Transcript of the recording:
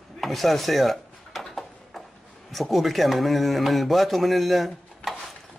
ويسار السيارة، نفكوه بالكامل من ال boîte ومن.